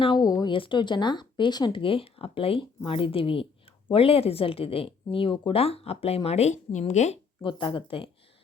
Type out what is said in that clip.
ನಾವು ಎಷ್ಟೋ ಜನ ಪೇಷಂಟ್ಗೆ ಅಪ್ಲೈ ಮಾಡಿದ್ದೀವಿ, ಒಳ್ಳೆಯ ರಿಸಲ್ಟ್ ಇದೆ. ನೀವು ಕೂಡ ಅಪ್ಲೈ ಮಾಡಿ, ನಿಮಗೆ ಗೊತ್ತಾಗುತ್ತೆ.